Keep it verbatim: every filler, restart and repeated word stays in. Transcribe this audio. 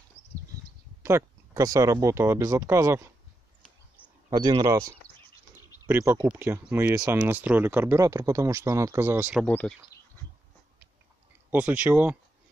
Так, коса работала без отказов. Один раз при покупке мы ей сами настроили карбюратор, потому что она отказалась работать. После чего